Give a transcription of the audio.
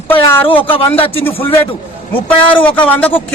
36 100 వచ్చింది ఫుల్ వేటు. 36 100కు.